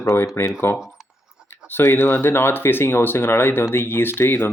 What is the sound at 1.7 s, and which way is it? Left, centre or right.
Speech, left.